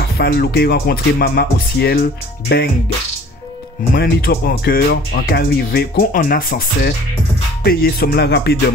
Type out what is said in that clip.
Rafal, ou ké rankontré mama o syèl, beng. Mwen ni twòp rankè, an ka rivé kon an asansè, péyé sòm-la rapidman.